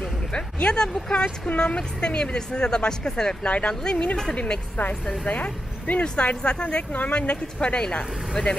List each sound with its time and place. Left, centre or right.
0.7 s speech: centre
1.5 s speech: left
5.2 s speech: left